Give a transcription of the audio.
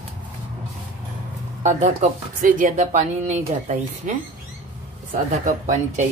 आधा कप से ज़्यादा पानी नहीं जाता इसमें, बस आधा कप पानी चाहिए।